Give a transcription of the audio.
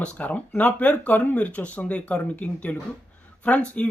నమస్కారం, నా పేరు కరుణ్, మీరు చూస్తుంది కరుణ్ కింగ్ తెలుగు. ఫ్రెండ్స్, ఈ